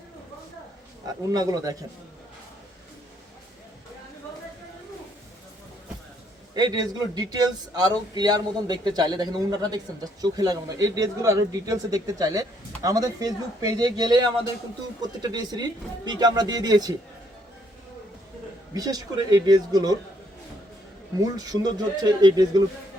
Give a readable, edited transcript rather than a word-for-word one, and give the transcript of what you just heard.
আর উন্নাগুলো দেখেন, এই ড্রেসগুলো ডিটেলস আরো ক্লিয়ার মতন দেখতে চাইলে দেখেন উন্নাটা দেখছেন, জাস্ট চোখে লাগানো। এই ড্রেসগুলো আরো ডিটেলসে দেখতে চাইলে আমাদের ফেসবুক পেজে গেলে আমাদের কিন্তু প্রত্যেকটা ড্রেসেরই পিক আমরা দিয়ে দিয়েছি। বিশেষ করে এই ড্রেসগুলোর মূল সৌন্দর্য হচ্ছে এই ড্রেসগুলোর।